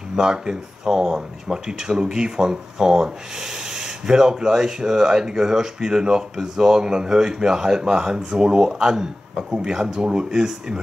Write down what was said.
Mag den Thrawn. Ich mag die Trilogie von Thrawn. Ich werde auch gleich einige Hörspiele noch besorgen, dann höre ich mir halt mal Han Solo an. Mal gucken, wie Han Solo ist im